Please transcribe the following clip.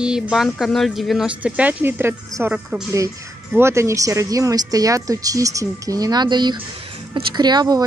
И банка 0,95 литра 40 рублей. Вот они все родимые стоят тут чистенькие. Не надо их отшкрябывать.